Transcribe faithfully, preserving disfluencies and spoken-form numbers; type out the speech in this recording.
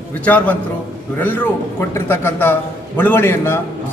ವಿಚಾರವಂತರು ಇವರೆಲ್ಲರೂ ಕೊಟ್ಟಿರ್ತಕ್ಕಂಥ ಬಳುವಳಿಯನ್ನು.